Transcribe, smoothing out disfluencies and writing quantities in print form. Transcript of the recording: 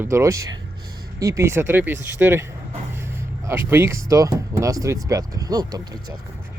Дорожче. І 53-54 HPX, то у нас 35-ка. Ну, там 30-ка може.